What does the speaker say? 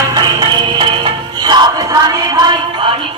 সাবধানে ভাই গাড়ি।